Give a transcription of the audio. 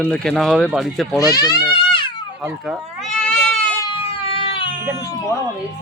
জন্য কেনা হবে, বাড়িতে পড়ার জন্য হালকা। এটা বেশি বড় হবে।